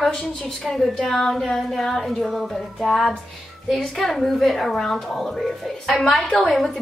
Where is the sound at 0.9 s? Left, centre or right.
Centre.